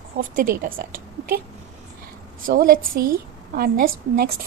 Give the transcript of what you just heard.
of the dataset. Okay, so let's see our next